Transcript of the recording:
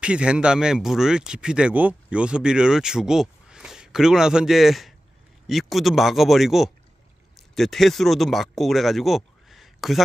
피 된 다음에 물을 깊이 대고 요소비료를 주고, 그리고 나서 이제 입구도 막아버리고 이제 태수로도 막고 그래가지고 그.